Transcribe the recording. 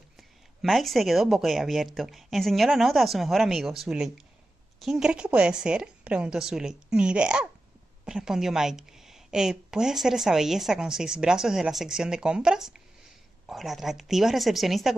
Mike se quedó boquiabierto. Enseñó la nota a su mejor amigo, Sully. ¿Quién crees que puede ser?, preguntó Sully. Ni idea, respondió Mike. ¿Puede ser esa belleza con seis brazos de la sección de compras? ¿O la atractiva recepcionista?